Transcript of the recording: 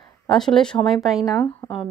আসলে সময় পাই না।